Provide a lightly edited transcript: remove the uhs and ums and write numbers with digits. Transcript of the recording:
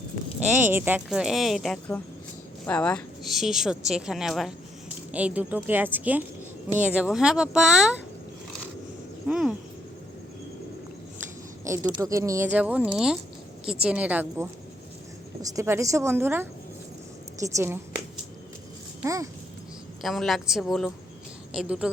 এই দেখো, এই দেখো, বাবা শীষ হচ্ছে এখানে আবার। এই দুটোকে আজকে নিয়ে যাব। হ্যাঁ বাবা, এই দুটোকে নিয়ে যাব, নিয়ে কিচেনে রাখবো। বুঝতে পারিস বন্ধুরা? কিচেনে। হ্যাঁ, কেমন লাগছে বলো? এই দুটো।